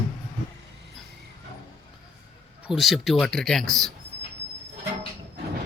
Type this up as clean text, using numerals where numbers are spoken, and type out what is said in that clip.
Food safety water tanks.